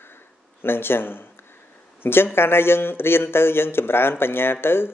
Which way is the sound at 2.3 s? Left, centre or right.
Left.